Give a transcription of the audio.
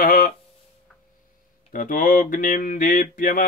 ततोऽग्निं दीप्यमानं।